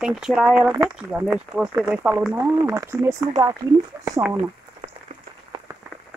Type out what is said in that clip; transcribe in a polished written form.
Tem que tirar ela daqui, ó. Meu esposo pegou e falou, não, aqui nesse lugar aqui não funciona.